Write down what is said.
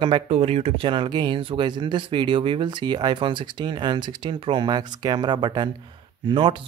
Welcome back to our YouTube channel again. So guys, in this video we will see iPhone 16 and 16 Pro Max camera button not